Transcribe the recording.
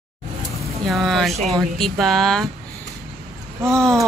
Yan, oh, diba? Oh.